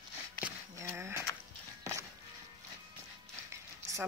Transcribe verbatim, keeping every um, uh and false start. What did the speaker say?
Ya.